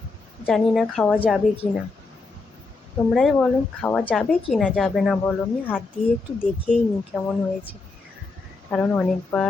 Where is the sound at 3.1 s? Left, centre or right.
Centre.